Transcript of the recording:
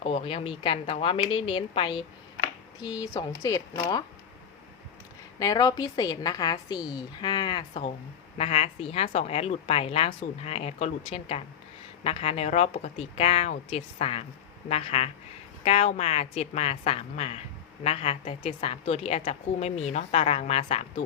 ออกยังมีกันแต่ว่าไม่ได้เน้นไป ที่ 27 เนาะ ในรอบพิเศษนะคะ 452 นะคะ 452 แอดหลุดไปล่าง 05 แอดก็หลุดเช่นกัน นะคะ ในรอบปกติ 973 นะคะ 9 มา 7 มา 3 มานะคะ แต่ 73 ตัวที่แอดจับคู่ไม่มีเนาะตารางมา 3 ตัว